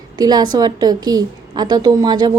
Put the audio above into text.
तिला असं वाटतं की आता तो माझ्या.